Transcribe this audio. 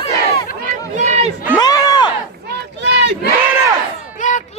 Black lives Matter! Black lives Matter! Black.